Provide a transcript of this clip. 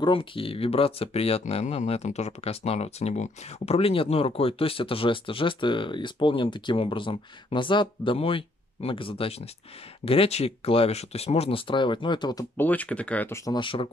Громкий, вибрация приятная, но на этом тоже пока останавливаться не будем. Управление одной рукой, то есть это жесты. Жесты исполнены таким образом. Назад, домой, многозадачность. Горячие клавиши, то есть можно настраивать, но это вот оболочка такая, то что она широко.